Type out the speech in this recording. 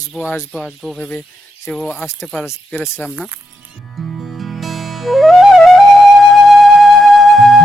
আসবো আসবো আসবো ভেবে সেও আসতে পেরেছিলাম না।